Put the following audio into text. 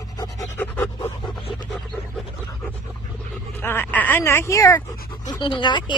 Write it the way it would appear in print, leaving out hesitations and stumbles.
Not here. Not here.